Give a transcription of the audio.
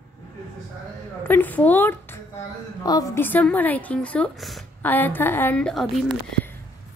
24th of December I think so आया था। And अभी।